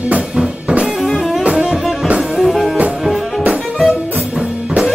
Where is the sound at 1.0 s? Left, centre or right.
Centre.